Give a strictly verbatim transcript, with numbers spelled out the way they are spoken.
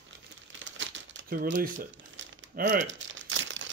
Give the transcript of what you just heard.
to release it. All right.